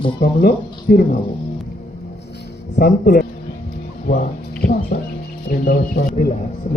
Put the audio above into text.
ముఖంలో చిరునవ్వు. సంతుల శ్వాస, రెండవ శ్వాస, రిలాక్స్.